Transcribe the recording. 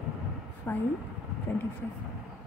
525.